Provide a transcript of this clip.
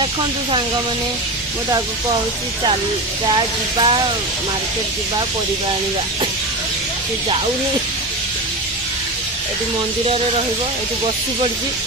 ଦେଖନ୍ତୁ ସାଙ୍ଗମାନେ, ମୁଁ ତାକୁ କହୁଛି ଚାଲ ଯା ଯିବା ମାର୍କେଟ ଯିବା, ପରିବା ଆଣିବା, ସେ ଯାଉନି। ଏଠି ମନ୍ଦିରରେ ରହିବ, ଏଠି ବସି ପଡ଼ିଛି।